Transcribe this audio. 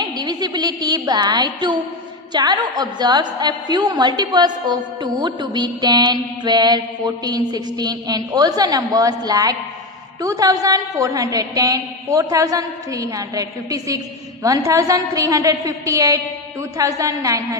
Divisibility by 2. Charu observes a few multiples of 2 to be 10, 12, 14, 16 and also numbers like 2410, 4356, 1358, 2900.